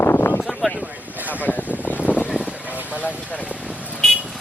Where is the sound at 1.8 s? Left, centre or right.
Left.